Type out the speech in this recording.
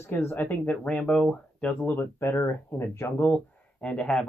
Because I think that Rambo does a little bit better in a jungle, and to have